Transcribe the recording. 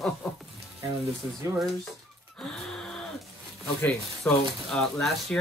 And this is yours. Okay, so last year.